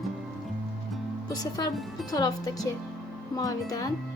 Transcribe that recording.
Bu sefer bu taraftaki maviden.